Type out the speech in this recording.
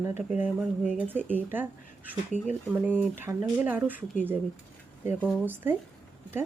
রান্নাটা প্রায় আমার হয়ে গেছে। এটা শুকিয়ে গেলে, মানে ঠান্ডা হয়ে গেলে আরও শুকিয়ে যাবে। এরকম অবস্থায় এটা।